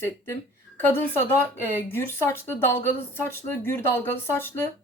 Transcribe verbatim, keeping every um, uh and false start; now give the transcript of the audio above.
Ettim. Kadınsa da e, gür saçlı, dalgalı saçlı, gür dalgalı saçlı.